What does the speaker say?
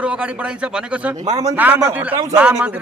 अगाडि बढाइन्छ भनेको छ। महामन्त्रीबाट हटाउँछ। महामन्त्री।